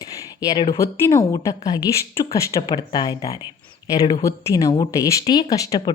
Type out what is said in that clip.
ಎರಡು ಹೊತ್ತಿನ ಊಟಕ್ಕಾಗಿ ಎಷ್ಟು ಕಷ್ಟಪಡ್ತಾ ಇದ್ದಾರೆ. ಎರಡು ಹೊತ್ತಿನ ಊಟ ಎಷ್ಟೇ ಕಷ್ಟಪಟ್ಟು.